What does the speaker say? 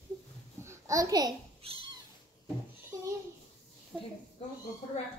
Okay. Can you Okay, go put her back.